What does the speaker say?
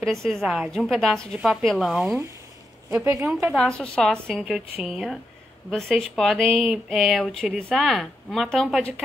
Precisar de um pedaço de papelão. Eu peguei um pedaço só assim que eu tinha. Vocês podem utilizar uma tampa de